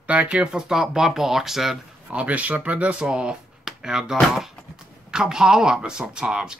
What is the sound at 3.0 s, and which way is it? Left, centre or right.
Speech, centre.